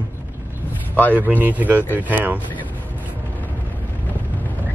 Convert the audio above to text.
Like if we need to go through town.